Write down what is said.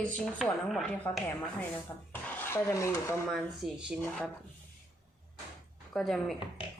ชิ้นส่วนทั้งหมดที่เขาแถมมาให้นะครับ ก็จะมีอยู่ประมาณ 4 ชิ้นนะครับ ก็จะมี